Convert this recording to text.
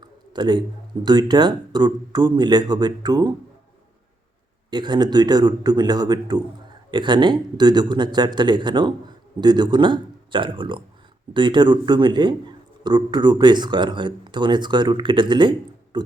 তাহলে দুইটা root two মিলে হবে টু, এখানে দুইটা রুট টু মিলে হবে টু, এখানে দুই দুগুণা চার, তাহলে এখানেও দুই দুগুণা চার হলো। দুইটা রুট টু মিলে রুট টুর উপরে স্কোয়ার হয়, তখন স্কোয়ার রুট কেটে দিলে টু।